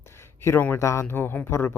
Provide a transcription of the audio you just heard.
희롱을 다한 후 홍포를.